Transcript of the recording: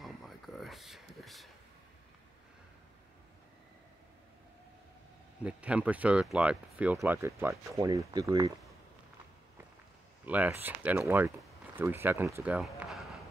Oh my gosh. The temperature is like, feels like it's like 20 degrees less than it was 3 seconds ago.